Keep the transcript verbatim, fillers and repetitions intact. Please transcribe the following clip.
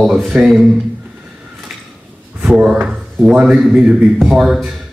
Of Fame for wanting me to be part.